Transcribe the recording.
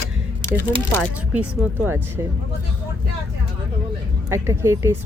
এরকম 5 পিস মতো আছে। একটা খেয়ে টেস্ট।